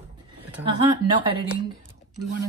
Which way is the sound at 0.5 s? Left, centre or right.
Centre.